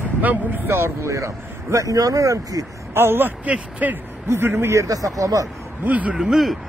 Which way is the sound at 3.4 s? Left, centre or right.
Right.